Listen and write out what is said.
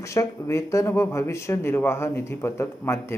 शिक्षक वेतन व भविष्य निर्वाह निधी पथक माध्यमिक.